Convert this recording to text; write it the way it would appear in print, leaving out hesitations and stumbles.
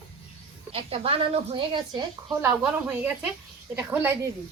একটা বানানো হয়ে গেছে, খোলাও গরম হয়ে গেছে, এটা খোলাই দিয়ে দিই।